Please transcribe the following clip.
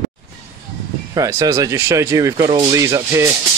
Right, so as I just showed you, we've got all these up here.